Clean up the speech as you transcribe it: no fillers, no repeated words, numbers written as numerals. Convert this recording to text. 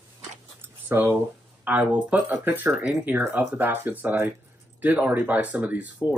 So I will put a picture in here of the baskets that I did already buy some of these for.